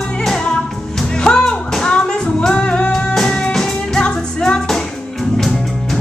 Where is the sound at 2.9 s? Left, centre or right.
Centre.